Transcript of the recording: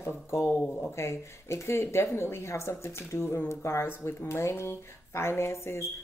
Of goal, okay? It could definitely have something to do in regards with money, finances.